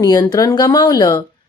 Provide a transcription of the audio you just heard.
नियंत्रण गमावलं.